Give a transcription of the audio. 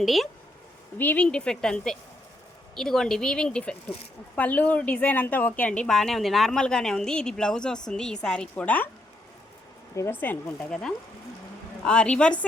అండి, weaving defect అంతే. ఇదిగోండి వీవింగ్ డిఫెక్ట్. పళ్ళు డిజైన్ అంతా ఓకే అండి, బాగానే ఉంది, నార్మల్గానే ఉంది. ఇది బ్లౌజ్ వస్తుంది ఈ శారీ కూడా. రివర్సే అనుకుంటా కదా, రివర్స్.